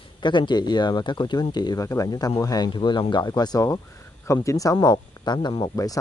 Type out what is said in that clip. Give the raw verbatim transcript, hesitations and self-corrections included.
Các anh chị và các cô chú anh chị và các bạn chúng ta mua hàng thì vui lòng gọi qua số không chín sáu một tám năm một bảy sáu.